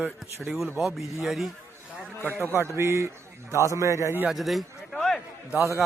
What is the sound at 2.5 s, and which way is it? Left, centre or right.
A man's voice, right.